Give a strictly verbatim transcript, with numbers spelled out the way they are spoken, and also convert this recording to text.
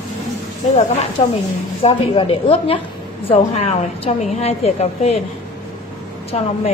Bây giờ các bạn cho mình gia vị vào để ướp nhé. Dầu hào này, cho mình hai thìa cà phê này, cho nó mềm.